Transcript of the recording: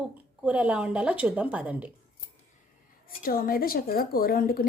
కూర ఎలా వండాలో చూద్దాం పదండి. స్టవ్ మీద చక్కగా కూర వండుకునే.